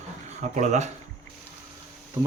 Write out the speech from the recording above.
ಹಾಕ್ಕೊಳ್ಳೋದಾ? ತುಂಬ.